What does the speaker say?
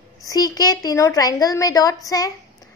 सी के तीनों ट्रायंगल में डॉट्स हैं।